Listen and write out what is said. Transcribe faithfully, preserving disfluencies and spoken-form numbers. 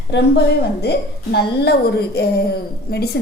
ரொம்பவே வந்து நல்ல ஒரு மெடிசன்.